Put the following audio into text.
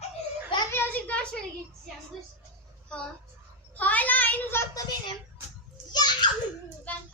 Ben birazcık daha şöyle geçeceğim. Dur. Tamam. Hala en uzakta benim. Ya! Ben.